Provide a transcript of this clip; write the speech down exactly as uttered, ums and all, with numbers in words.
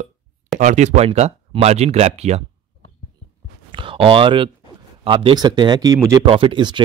अड़तीस पॉइंट का margin grab किया। और आप देख सकते हैं कि मुझे प्रॉफिट इस ट्रेड।